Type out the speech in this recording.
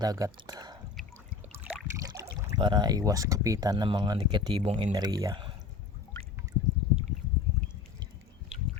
Dagat para iwas kapitan ng mga negatibong enerhiya.